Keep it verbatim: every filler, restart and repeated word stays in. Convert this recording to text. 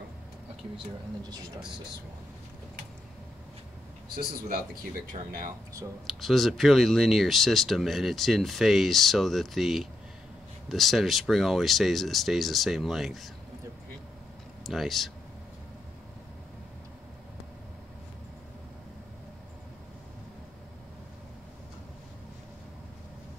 A cubic zero, and then just restart And that's again. this one. So this is without the cubic term now. So, So this is a purely linear system, and it's in phase so that the the center spring always stays, stays the same length. Yep. Nice.